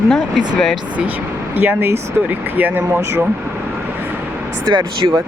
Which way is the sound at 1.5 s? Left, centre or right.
Right.